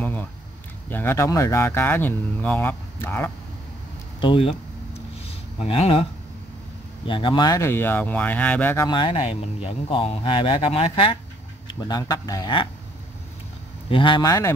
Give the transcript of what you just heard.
Mọi người. Dàn cá trống này ra cá nhìn ngon lắm, đã lắm, tươi lắm mà ngắn nữa. Dàn cá mái thì ngoài hai bé cá mái này mình vẫn còn hai bé cá mái khác mình đang tách đẻ. Thì hai mái này.